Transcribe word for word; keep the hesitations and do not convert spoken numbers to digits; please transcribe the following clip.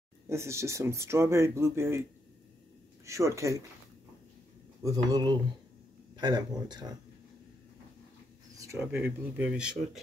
This is just some strawberry blueberry shortcake with a little pineapple on top. Strawberry blueberry shortcake.